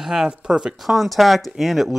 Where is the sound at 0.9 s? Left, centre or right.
Centre.